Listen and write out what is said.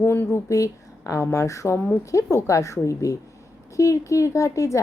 রূপে আমার সম্মুখে প্রকাশ হইবে। খিড়কির ঘাটে।